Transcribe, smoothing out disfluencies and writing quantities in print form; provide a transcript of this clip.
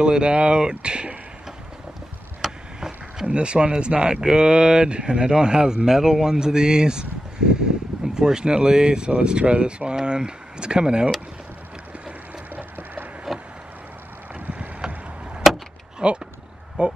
It out. And this one is not good, and I don't have metal ones of these, unfortunately. So let's try this one. It's coming out. Oh, oh,